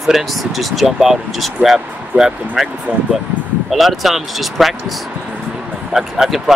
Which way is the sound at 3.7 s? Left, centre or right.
Centre.